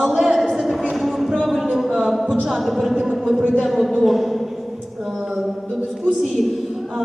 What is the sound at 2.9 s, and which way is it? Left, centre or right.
Speech, centre.